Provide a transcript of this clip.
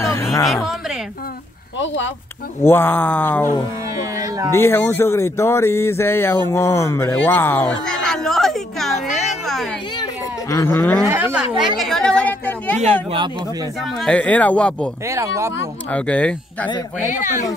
Es hombre. Oh, wow. Wow. Dije un suscriptor y dice ella es un hombre. Wow. Esa es la lógica, ¿verdad? Es que yo le voy entendiendo. Y es guapo, fíjate. Era guapo. Era guapo. Ok. Ya se fue.